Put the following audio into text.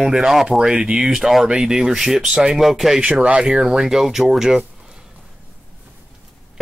And operated used RV dealership. Same location right here in Ringgold, Georgia.